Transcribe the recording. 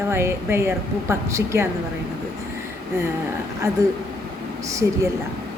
വിയർപ്പ് ഭക്ഷിക്കുക എന്ന് പറയുന്നത് അത് ശരിയല്ല.